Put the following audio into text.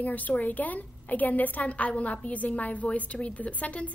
Our story again. Again, this time I will not be using my voice to read the sentences.